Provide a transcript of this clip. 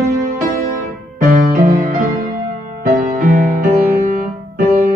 (no speech)